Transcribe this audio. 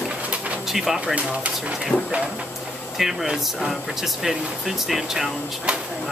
Chief Operating Officer, Tamara Crowder. Tamara is participating in the Food Stamp Challenge.